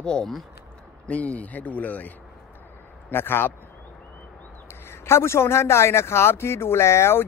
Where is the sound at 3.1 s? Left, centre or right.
Left.